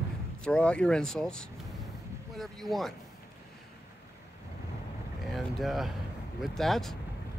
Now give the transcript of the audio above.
Throw out your insults, whatever you want. And with that,